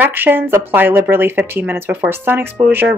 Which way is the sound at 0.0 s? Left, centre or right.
Right.